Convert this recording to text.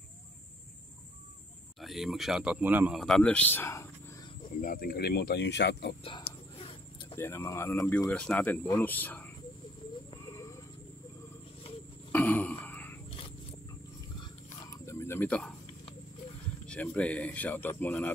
Ay mag-shoutout muna mga katadlers. Huwag natin kalimutan yung shoutout. At yan ang mga ano ng viewers natin, bonus. Dami-dami to. Siyempre, shoutout muna natin.